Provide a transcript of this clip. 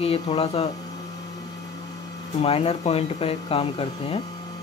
ये थोड़ा सा माइनर पॉइंट पे काम करते हैं।